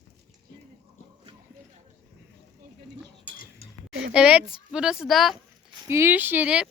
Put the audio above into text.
Evet, burası da yürüyüş yeri.